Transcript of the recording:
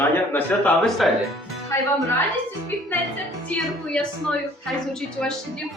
На свята веселі. Хай вам радість усміхнеться зіркою ясною, хай звучить у вас щедрівка.